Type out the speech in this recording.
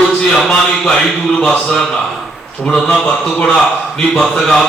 వచ్చి అమ్మా నీకు 5 భర్త అన్నారు. ఇప్పుడున్న భర్త కూడా నీ భర్త కాదు.